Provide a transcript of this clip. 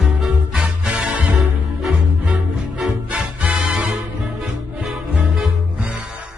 (no speech)